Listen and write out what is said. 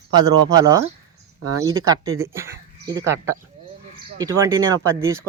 10 రూపాయలు. ఇది కట్ట, ఇది కట్ట. ఇటువంటి నేను 10 తీసుకున్నాను.